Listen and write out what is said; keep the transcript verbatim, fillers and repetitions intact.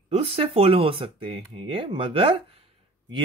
उससे फॉलो हो सकते हैं ये, मगर। ये।